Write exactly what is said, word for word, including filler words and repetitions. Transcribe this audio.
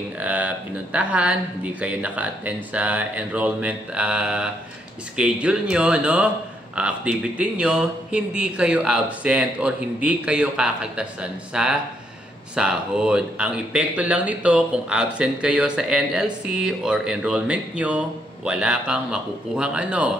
Uh, pinuntahan, hindi kayo naka-attend sa enrollment uh, schedule nyo, no? Uh, activity nyo, hindi kayo absent or hindi kayo kakaltasan sa sahod. Ang epekto lang nito, kung absent kayo sa N L C or enrollment nyo, wala kang makukuhang ano,